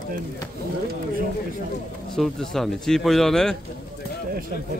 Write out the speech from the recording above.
Żółty samiec. I po ile one? Też tam po